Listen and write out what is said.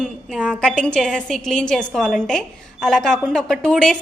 Cutting చేసేసి clean చేసుకోవాలంటే. అలా కాకుండా ఒక 2 డేస్.